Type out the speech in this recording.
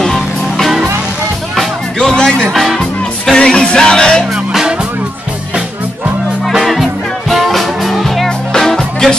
Goes like this. Sting Sally. Guess